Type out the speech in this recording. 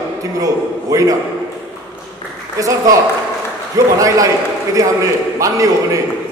तिम्रो होइन। यसर्थ यो भनाइलाई यदि हामीले मान्ने हो भने।